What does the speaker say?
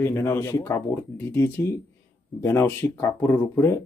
বেনারসি কাপড় দিয়ে দিয়েছি। বেনারসি কাপড়ের উপরে।